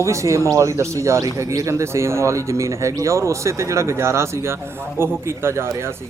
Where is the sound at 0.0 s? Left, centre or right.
Right.